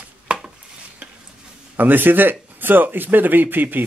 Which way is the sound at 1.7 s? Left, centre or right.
Right.